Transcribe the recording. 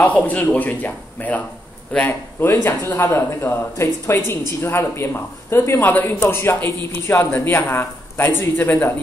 然后后面就是螺旋桨，没了，对不对？螺旋桨就是它的那个推进器，就是它的鞭毛。可是鞭毛的运动需要 ATP，需要能量啊，来自于这边的力。